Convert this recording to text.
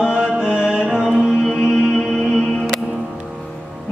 Mataram.